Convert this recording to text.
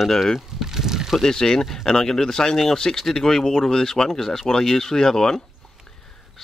To do, put this in, and I'm going to do the same thing on 60-degree water with this one, because that's what I used for the other one.